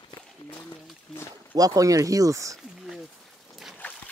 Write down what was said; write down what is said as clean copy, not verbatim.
Walk on your heels. Yes.